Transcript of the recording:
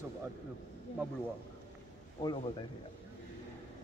Of art, look, marble work all over the here.